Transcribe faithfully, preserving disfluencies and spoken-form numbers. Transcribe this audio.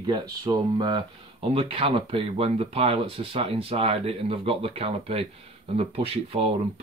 Get some uh, on the canopy when the pilots are sat inside it and they've got the canopy and they push it forward and